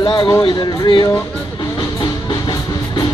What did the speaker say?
Lago y del río.